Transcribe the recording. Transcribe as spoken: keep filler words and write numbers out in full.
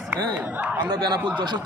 হ্যাঁ, আমরা বেনাপোল যশোর।